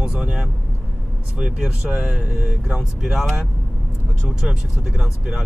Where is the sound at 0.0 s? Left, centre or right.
Centre.